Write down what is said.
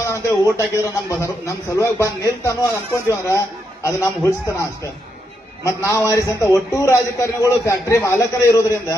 ಅಂತ ಓಟ್ ಹಾಕಿದ್ರ ನಮ್ ಸಲುವಾಗಿ ಬಂದ್ ನಿಲ್ತಾನೋ ಅನ್ಕೊಂತೀವಿ ಅಂದ್ರ ಅದು ನಮ್ ಹುಚ್ಚತನ ಅಷ್ಟ. ಮತ್ ನಾವ್ ಆರಿಸಂತ ಒಟ್ಟು ರಾಜಕಾರಣಿಗಳು ಫ್ಯಾಕ್ಟರಿ ಮಾಲಕರೇ ಇರೋದ್ರಿಂದ.